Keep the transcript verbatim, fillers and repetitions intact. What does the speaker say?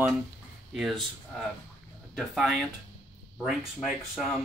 One is uh, Defiant. Brinks makes some.